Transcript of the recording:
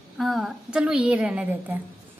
हाँ चलो ये रहने देते हैं।